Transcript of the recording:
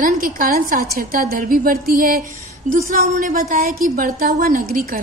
के कारण साक्षरता दर भी बढ़ती है। दूसरा उन्होंने बताया कि बढ़ता हुआ नगरीकरण।